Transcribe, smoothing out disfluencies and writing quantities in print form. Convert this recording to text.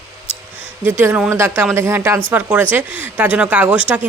যেহেতু এখানে অন্য ডাক্তার আমাদের এখানে ট্রান্সফার করেছে, তার জন্য কাগজটা।